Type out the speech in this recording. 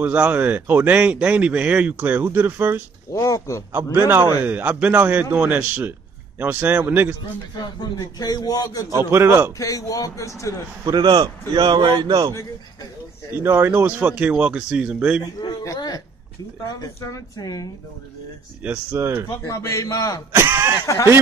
Was out here. Oh, they ain't even hear you clear. Who did it first? Walker. I've been out here. I've been out here doing that shit. You know what I'm saying? But niggas. From the K Walker to the Oh, put it up. K Walkers to the. Put it up. You already know. Nigga. You already know it's fuck K Walker season, baby. Right. 2017. You know what it is. Yes, sir. Fuck my baby mom. He